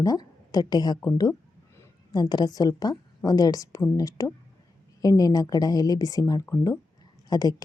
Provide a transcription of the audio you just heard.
ತಟ್ಟೆಗೆ ಹಾಕ್ಕೊಂಡು ನಂತರ ಸ್ವಲ್ಪ ಒಂದೆರಡು ಸ್ಪೂನ್ನಷ್ಟು ಎಣ್ಣೆನ ಕಡಾಯಲ್ಲಿ ಬಿಸಿ ಮಾಡಿಕೊಂಡು ಅದಕ್ಕೆ.